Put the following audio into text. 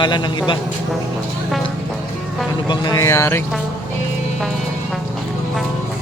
Ng iba. Ano bang nangyayari?